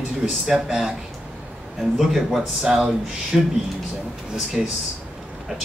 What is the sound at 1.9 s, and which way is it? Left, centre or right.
Speech, centre.